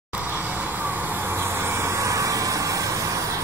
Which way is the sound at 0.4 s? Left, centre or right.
Right.